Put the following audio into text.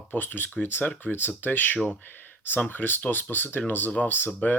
Апостольською церквою, це те, що сам Христос Спаситель називав себе.